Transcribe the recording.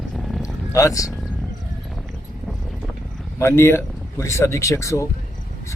आज माननीय पोलीस अधीक्षक सो.